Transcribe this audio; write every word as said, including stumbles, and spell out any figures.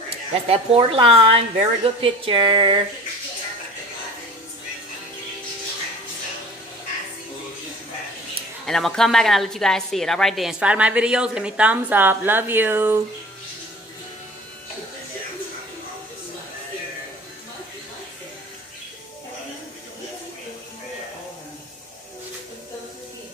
That's that pork loin. Very good picture. And I'm gonna come back and I'll let you guys see it. All right, then. Try my videos. Give me thumbs up. Love you.